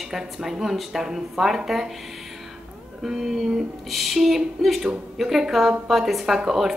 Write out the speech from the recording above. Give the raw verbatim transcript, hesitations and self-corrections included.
Cărți mai lungi, dar nu foarte. Mm, și, nu știu, eu cred că poate să facă.